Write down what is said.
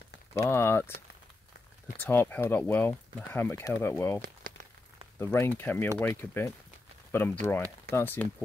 But the tarp held up well, the hammock held up well. The rain kept me awake a bit, but I'm dry. That's the important.